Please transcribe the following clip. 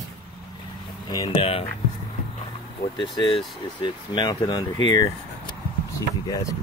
And what this is, is it's mounted under here. See if you guys can